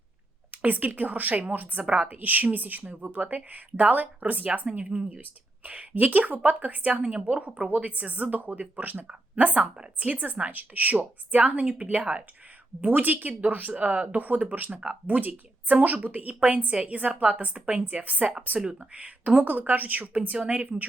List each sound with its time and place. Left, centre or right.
0.5 s a woman's voice: right
7.0 s a woman's voice: right
7.3 s a woman's voice: right
17.8 s a woman's voice: right
18.6 s speech: centre
18.9 s a woman's voice: right
19.5 s a woman's voice: right
20.3 s a woman's voice: right